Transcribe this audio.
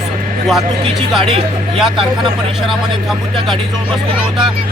वाहतुकीची गाडी या कारखाना परिसरामध्ये थांबून त्या गाडीजवळ बसलेला होता.